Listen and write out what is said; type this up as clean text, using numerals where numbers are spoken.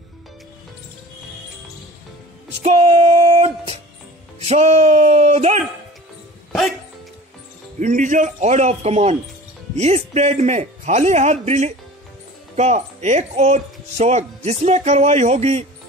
Escort सावधान। Individual order of command. इस parade में खाली हाथ ड्रिल का एक और सबक जिसमें कार्रवाई होगी।